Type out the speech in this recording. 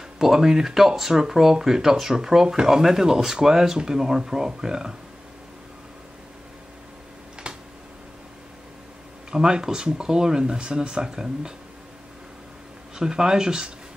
But I mean, if dots are appropriate, dots are appropriate, or maybe little squares would be more appropriate. I might put some colour in this in a second. So if I just